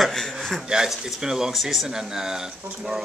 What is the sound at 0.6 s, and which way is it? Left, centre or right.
Speech, centre.